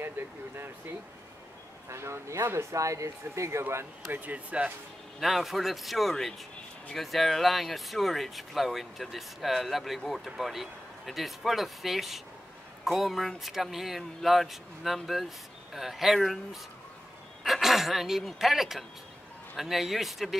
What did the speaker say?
That you now see. And on the other side is the bigger one, which is now full of sewerage, because they're allowing a sewerage flow into this lovely water body. It is full of fish. Cormorants come here in large numbers, herons, and even pelicans. And there used to be